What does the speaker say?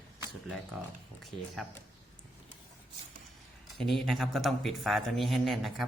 สุดแล้วก็โอเคครับ ทีนี้นะครับก็ต้องปิดฝาตัวนี้ให้แน่นนะครับ